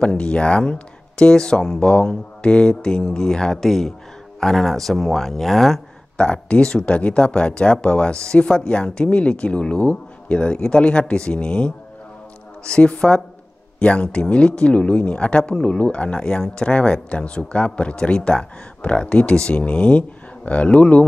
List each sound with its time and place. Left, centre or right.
0.0 s speech: centre
6.1 s speech: centre